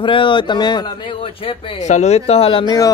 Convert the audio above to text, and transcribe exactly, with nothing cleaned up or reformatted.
Alfredo y también al amigo Chepe. Saluditos al amigo.